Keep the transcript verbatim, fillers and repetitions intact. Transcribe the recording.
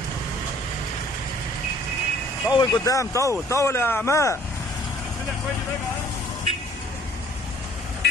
طول قدام، طول طول يا عماد.